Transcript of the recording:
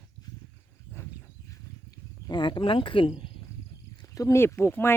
หญ้ากำลังขึ้น ซุมนี้ปลูกใหม่